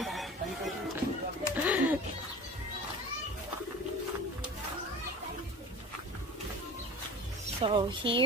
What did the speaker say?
So here.